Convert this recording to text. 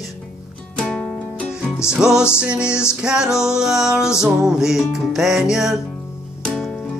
His horse and his cattle are his only companion.